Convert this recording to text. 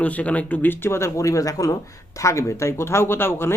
সেখানে একটু বৃষ্টিপাতের পরিবেশ এখনও থাকবে। তাই কোথাও কোথাও ওখানে।